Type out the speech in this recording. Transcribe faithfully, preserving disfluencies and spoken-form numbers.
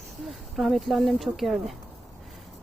Rahmetli annem çok yerdi.